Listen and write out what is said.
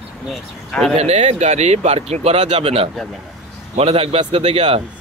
ওইখানে গাড়ি পার্কিং করা যাবে না, মনে থাকবে আজকে থেকে।